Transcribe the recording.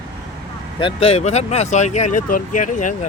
อาจารย์เต้ยบ่ทันมาซอยแกเหลือตนแกคือหยังกัน